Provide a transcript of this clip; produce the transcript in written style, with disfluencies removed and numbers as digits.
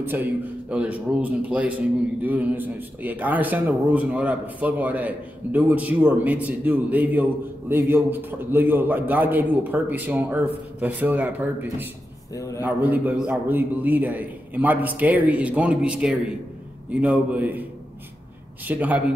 Tell you, oh, there's rules in place and you do this and yeah, I understand the rules and all that, but fuck all that. Do what you are meant to do. Live your life. God gave you a purpose here on earth. Fulfill that purpose. I really believe that. It might be scary. It's going to be scary, you know, but shit don't happen.